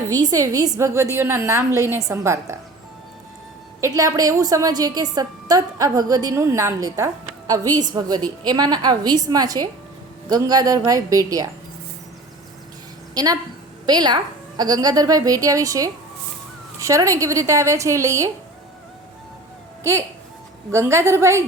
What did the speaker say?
20એ 20 ભગવદીઓના નામ લઈને સંભાળતા. એટલે આપણે એવું સમજીએ કે સતત આ ભગવદીનું નામ લેતા. આ 20 ભગવદી, એમાંના આ 20માં છે ગંગાધરભાઈ ભેટિયા. એના પહેલાં આ ગંગાધરભાઈ ભેટિયા વિશે શરણે કેવી રીતે આવ્યા છે એ લઈએ કે ગંગાધરભાઈ.